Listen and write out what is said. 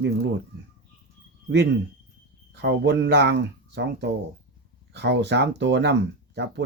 วิ่งรูด วิ่น เข่าบนรางสองโตว เข่าสามตัวนำจับผู้